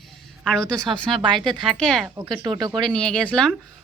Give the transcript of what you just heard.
আর ও তো সবসময় বাড়িতে থাকে, ওকে টোটো করে নিয়ে গেছিলাম।